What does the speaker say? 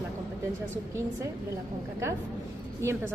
La competencia sub-15 de la CONCACAF y empezamos.